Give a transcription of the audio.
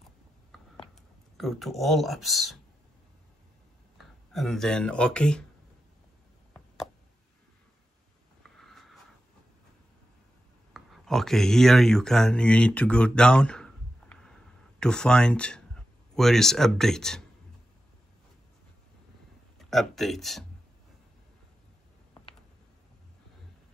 Go to all apps and then okay. Okay, here you need to go down to find where is update. Update.